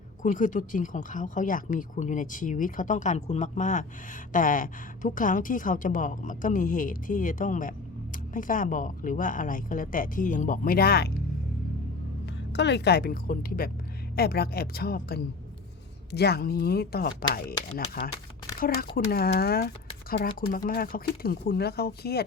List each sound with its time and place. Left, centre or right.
0.2 s speech: left
12.5 s speech: left